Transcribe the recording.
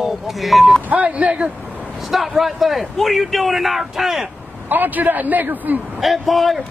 Okay. Hey, nigger, stop right there. What are you doing in our town? Aren't you that nigger from Empire?